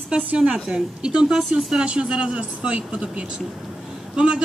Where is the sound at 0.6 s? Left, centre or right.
Right.